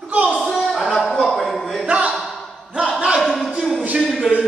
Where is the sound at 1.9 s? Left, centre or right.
Right.